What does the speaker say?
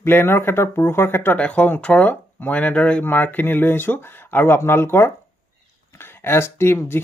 প্লেনৰ ক্ষেত্ৰত পুৰুষৰ ক্ষেত্ৰত 118, মই এনেদৰে মাৰ্কখিনি লৈ আহিছোঁ। আৰু আপোনালোকৰ ST।